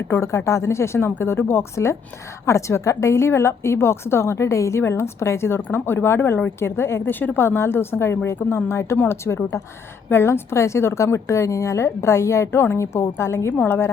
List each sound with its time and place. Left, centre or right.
0.1 s a woman's voice: left